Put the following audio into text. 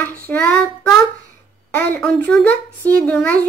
نحشركم الأنشودة سيد المجد.